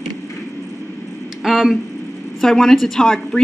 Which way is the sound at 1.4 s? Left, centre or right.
Centre.